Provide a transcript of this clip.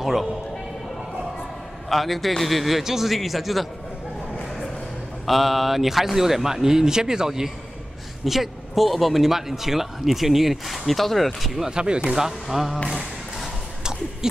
后走。啊，那个对对对对对，就是这个意思，就是，你还是有点慢，你先别着急，你先不不不，你慢，你停了，你停，你到这儿停了，他没有停啊啊。一。